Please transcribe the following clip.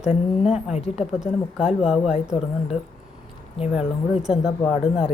തന്നെ അരിയിട്ടപ്പോൾ തന്നെ മുക്കാൽ ഭാഗമായി തുടങ്ങുന്നുണ്ട്. ഇനി വെള്ളം കൂടി ഒഴിച്ചാൽ എന്താ പാടെന്ന്.